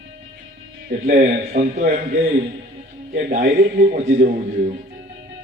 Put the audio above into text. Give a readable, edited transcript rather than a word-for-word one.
એટલે સંતો એમ કહે કે ડાયરેક્ટલી પહોંચી જવું જોઈએ.